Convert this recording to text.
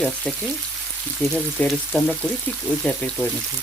পেঁয়াজটাকে যেভাবে বেরেস্তা আমরা করি ঠিক ওই টাইপের করে নিতে হবে।